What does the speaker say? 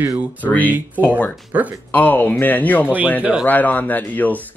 2, 3, 4. Perfect. Oh man, you almost landed right on that eel's